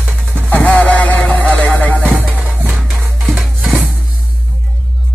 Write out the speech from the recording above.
Hello.